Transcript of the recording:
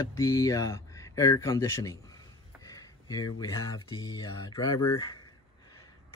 The air conditioning. Here we have the driver.